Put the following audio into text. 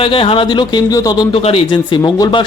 জায়গায় হানা দিল কেন্দ্রীয় তদন্তকারী এজেন্সি। মঙ্গলবার।